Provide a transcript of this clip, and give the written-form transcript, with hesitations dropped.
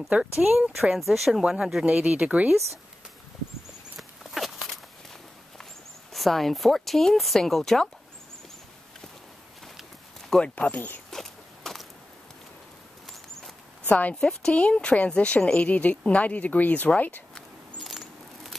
13, transition 180 degrees. Sign 14, single jump. Good puppy. Sign 15, transition 90 degrees right.